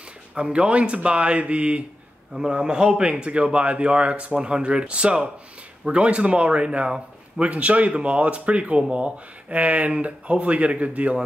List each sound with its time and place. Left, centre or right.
0.3 s a man's voice: centre